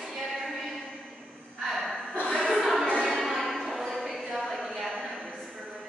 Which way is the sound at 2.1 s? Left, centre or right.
Left.